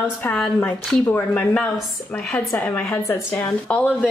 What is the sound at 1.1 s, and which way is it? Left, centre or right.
A woman's voice, centre.